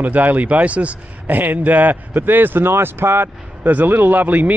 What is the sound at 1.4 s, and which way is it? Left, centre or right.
Speech, right.